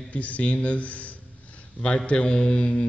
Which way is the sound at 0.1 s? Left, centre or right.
Left.